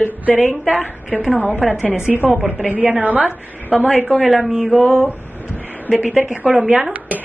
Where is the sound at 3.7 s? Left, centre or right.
Centre.